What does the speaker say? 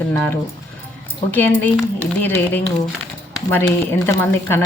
ఉన్నారు. ఓకే అండి, ఇది రీడింగు. మరి ఎంతమంది కనెక్ట్.